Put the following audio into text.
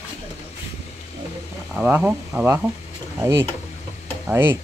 Abajo, abajo. Ahí. Ahí.